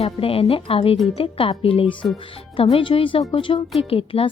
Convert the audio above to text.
આપણે એને આવી રીતે કાપી લઈશું. તમે જોઈ શકો છો કે કેટલા